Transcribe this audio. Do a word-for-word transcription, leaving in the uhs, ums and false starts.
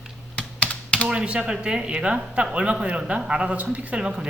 프로그램이 시작할 때 얘가 딱 얼마큼 내려온다? 알아서 천 픽셀만큼.